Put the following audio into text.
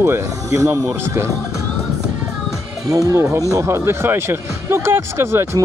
Дивноморское. Ну, много-много отдыхающих. Ну, как сказать